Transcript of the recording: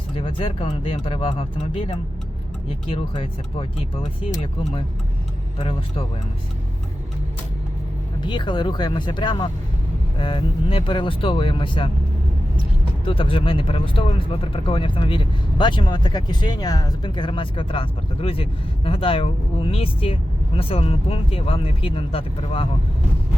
Ліве дзеркало, надаємо перевагу автомобілям, які рухаються по тій полосі, в яку ми перелаштовуємося. Об'їхали, рухаємося прямо, не перелаштовуємося. Тут вже ми не перелаштовуємося, бо припарковані автомобілі. Бачимо така кишеня, зупинка громадського транспорту. Друзі, нагадаю, у місті, у населеному пункті вам необхідно надати перевагу.